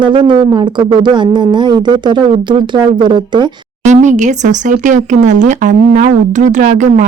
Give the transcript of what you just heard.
ನೀವು ಮಾಡ್ಕೋಬಹುದು ಅನ್ನನ. ಇದೇ ತರ ಉದ್ರುದ್ರಾಗಿ ಬರುತ್ತೆ. ನಿಮಗೆ ಸೊಸೈಟಿ ಅಕ್ಕಿನಲ್ಲಿ ಅನ್ನ ಉದ್ರುದ್ರಾಗೆ.